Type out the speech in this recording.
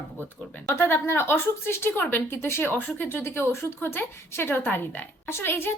বোধ করবেন। অর্থাৎ আপনারা অসুখ সৃষ্টি করবেন, কিন্তু সেই অসুখের যদি কেউ ওষুধ খোঁজে সেটাও তারই দায়। আসলে এই যে